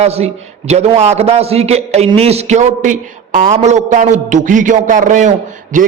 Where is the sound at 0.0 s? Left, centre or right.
Right.